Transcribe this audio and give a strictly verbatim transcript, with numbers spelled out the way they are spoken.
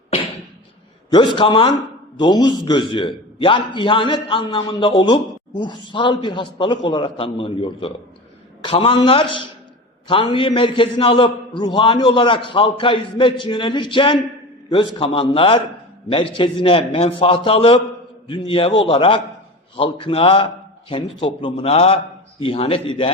Göz kaman domuz gözü, yani ihanet anlamında olup ruhsal bir hastalık olarak tanımlanıyordu. Kamanlar Tanrı'yı merkezine alıp ruhani olarak halka hizmet için yönelirken göz kamanlar merkezine menfaat alıp dünyevi olarak halkına, kendi toplumuna ihanet eden.